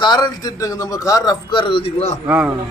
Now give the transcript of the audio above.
காரை திட்டுங்க, நம்ம car rough car இருக்குங்களா? ஆ.